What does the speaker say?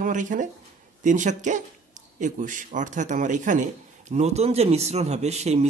আমার এখানে 3 7কে 21, অর্থাৎ আমার এখানে নতুন যে মিশ্রণ হবে সেই।